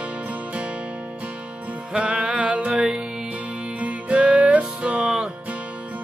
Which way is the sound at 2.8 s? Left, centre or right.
Centre.